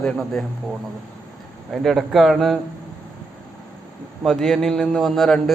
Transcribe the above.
അദ്ദേഹം പോകുന്നത്. അതിന്റെ ഇടക്കാണ് മദിയനിൽ നിന്ന് വന്ന രണ്ട്